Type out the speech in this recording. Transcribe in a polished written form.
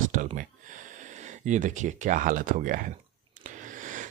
Hostel में। ये देखिए क्या हालत हो गया है।